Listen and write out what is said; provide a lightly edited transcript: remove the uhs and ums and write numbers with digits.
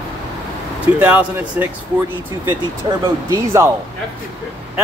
2006 Ford E250 Turbo Diesel. F-250.